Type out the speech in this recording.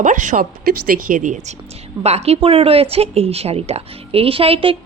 আবার সব টিপস দেখিয়ে দিয়েছি। বাকি পড়ে রয়েছে এই শাড়িটা। এই শাড়িটা।